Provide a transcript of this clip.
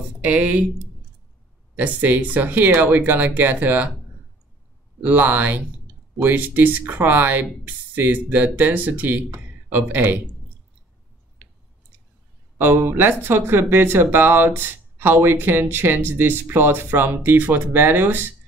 A. Let's see. So here we're gonna get a line which describes the density of A. Oh, let's talk a bit about how we can change this plot from default values.